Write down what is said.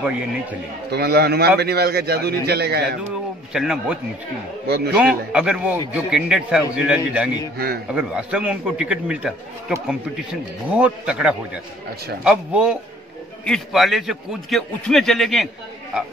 ये नहीं चलेगा। तो मतलब हनुमान बेनीवाल का जादू नहीं चलेगा? जादू चलना बहुत मुश्किल है। बहुत मुश्किल है। अगर वो जो कैंडिडेट था उदयलाल जी डांगी, अगर वास्तव में उनको टिकट मिलता तो कंपटीशन बहुत तगड़ा हो जाता। अच्छा। अब वो इस पाले से कूद के उसमें चले गए।